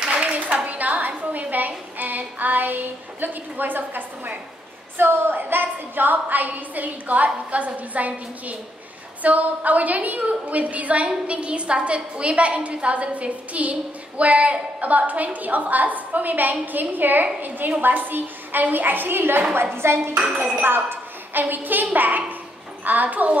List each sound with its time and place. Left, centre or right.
0.2 s clapping: right
0.7 s a sound: right
2.0 s a woman's voice: right
4.9 s a woman's voice: right
19.5 s a woman's voice: right
20.2 s speech: right
20.6 s a woman's voice: right